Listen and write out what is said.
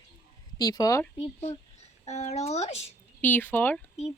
P for? P for rose. P for? P.